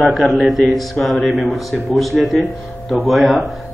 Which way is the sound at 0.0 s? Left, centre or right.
Centre.